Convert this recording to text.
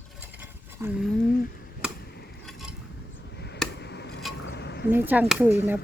อันนี้ช่างถุยนะ